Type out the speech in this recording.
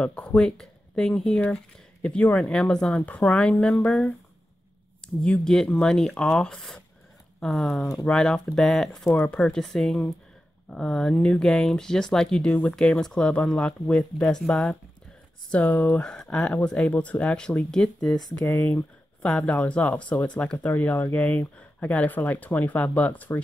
A quick thing here. If you're an Amazon Prime member, you get money off right off the bat for purchasing new games, just like you do with GamersClub Unlocked with Best Buy. So I was able to actually get this game $5 off. So it's like a $30 game. I got it for like 25 bucks, free.